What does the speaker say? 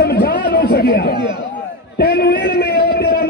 سمجھا نہیں سکیا۔ تینوں علم ہے، او تیرا۔